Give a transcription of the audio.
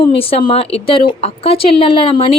మిస్సమ్మ ఇద్దరు అక్కా చెల్లెళ్ళమని.